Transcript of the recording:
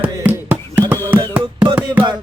রে, দুঃখ দিবা।